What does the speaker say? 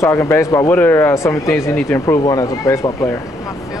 Talking baseball, what are some of the things you need to improve on as a baseball player? My